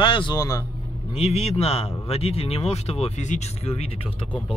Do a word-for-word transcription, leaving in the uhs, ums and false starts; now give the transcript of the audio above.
Зона. Не видно, водитель не может его физически увидеть вот в таком положении.